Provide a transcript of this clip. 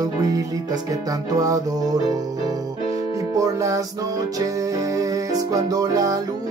Huilitas que tanto adoro. Y por las noches, cuando la luna.